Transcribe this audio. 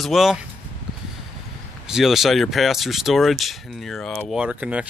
As well. Here's the other side of your pass-through storage and your water connection.